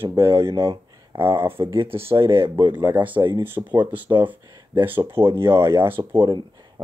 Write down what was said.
Bell, you know. I forget to say that, but like I say, you need to support the stuff that's supporting y'all. Y'all supporting.